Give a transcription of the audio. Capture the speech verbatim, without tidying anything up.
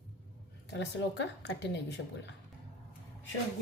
তাহলে লোকা কাটতে নেই সবগুলা। সবগুলো।